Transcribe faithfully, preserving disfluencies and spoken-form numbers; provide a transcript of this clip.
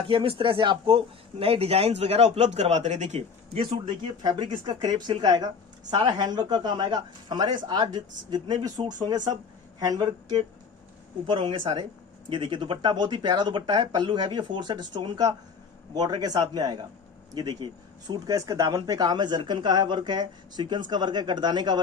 बाकी हम इस तरह से आपको नए डिजाइन वगैरह उपलब्ध करवाते रहे। देखिए ये सूट देखिए, फैब्रिक इसका क्रेप सिल्क आएगा, सारा हैंडवर्क का काम आएगा। हमारे आज जितने भी सूट्स होंगे सब हैंडवर्क के ऊपर होंगे सारे। ये देखिए दुपट्टा बहुत ही प्यारा दुपट्टा है, पल्लू हैवी है, four set stone का बॉर्डर के साथ में आएगा। ये देखिए सूट का इसका दामन पे काम है, जरकन का है वर्क है, सीक्वेंस का वर्क है, कटदाने का वर्क।